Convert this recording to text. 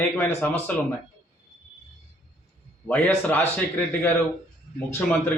అనేకమైన సమస్యలు ఉన్నాయి. వైఎస్ రాజశేఖర రెడ్డి గారు ముఖ్యమంత్రి.